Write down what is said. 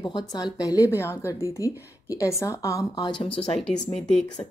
बहुत साल पहले बयां कर दी थी कि ऐसा आम आज हम सोसाइटीज़ में देख सकते।